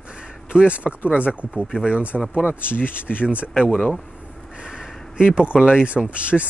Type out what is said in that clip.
Tu jest faktura zakupu opiewająca na ponad 30 tysięcy euro. I po kolei są wszyscy.